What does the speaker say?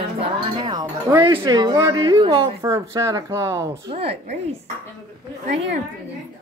I don't know how. But Reese, what do you want from Santa Claus? Look, Reese. Right here.